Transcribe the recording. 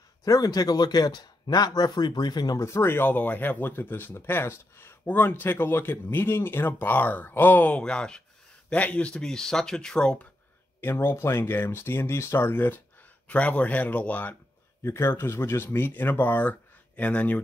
Today we're going to take a look at not referee briefing number 3, although I have looked at this in the past. We're going to take a look at meeting in a bar. Oh gosh, that used to be such a trope in role-playing games. D&D started it. Traveller had it a lot. Your characters would just meet in a bar, and then you would